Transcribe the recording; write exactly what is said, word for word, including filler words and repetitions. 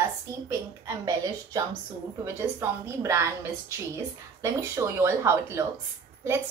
Dusty pink embellished jumpsuit, which is from the brand Misdreis. Let me show you all how it looks. Let's